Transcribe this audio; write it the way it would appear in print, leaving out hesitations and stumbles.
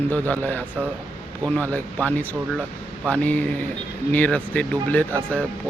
बंद झालं आहे असा फोन आला आहे. पाणी सोडलं, पाणी नी रस्ते डुबलेत असं.